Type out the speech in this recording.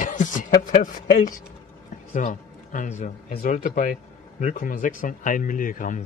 Sehr verfälscht. So, also, er sollte bei 0,6 und 1 Milligramm.